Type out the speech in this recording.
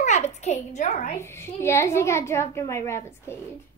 Rabbit's cage, all right. Yeah, she got dropped in my rabbit's cage.